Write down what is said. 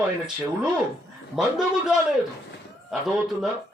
ఆయన చెవులు మందము కాలేదు. అర్థమవుతుందా?